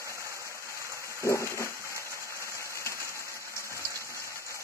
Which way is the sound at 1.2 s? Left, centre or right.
Left.